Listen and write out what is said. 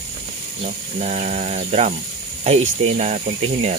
no, na drum, ay este na container.